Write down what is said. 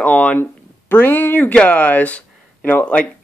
On bringing you guys, like,